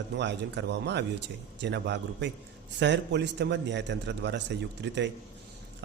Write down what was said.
આયોજન કરવામાં આવ્યું છે, જેના ભાગરૂપે શહેર પોલીસ તેમજ ન્યાયતંત્ર દ્વારા સંયુક્ત રીતે.